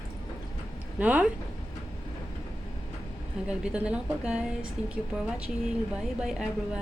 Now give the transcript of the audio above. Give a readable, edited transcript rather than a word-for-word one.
No? Hanggang dito na lang po, guys. Thank you for watching. Bye-bye, everyone.